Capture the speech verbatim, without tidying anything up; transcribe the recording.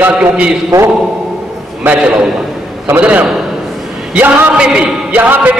क्योंकि इसको मैं चलाऊंगा। समझ रहे हैं हम? यहां पे भी यहां पे भी।